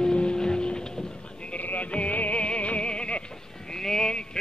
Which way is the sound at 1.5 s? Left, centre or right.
Left.